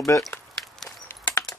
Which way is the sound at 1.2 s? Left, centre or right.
Left.